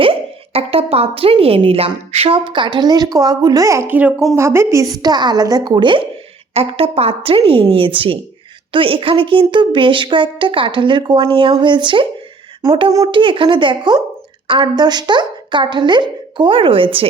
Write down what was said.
একটা পাত্রে নিয়ে নিলাম। সব কাঁঠালের কোয়াগুলো একই রকমভাবে পিসটা আলাদা করে একটা পাত্রে নিয়ে নিয়েছি। তো এখানে কিন্তু বেশ কয়েকটা কাঁঠালের কোয়া নেওয়া হয়েছে। মোটামুটি এখানে দেখো 8-10টা কাঁঠালের কোয়া রয়েছে।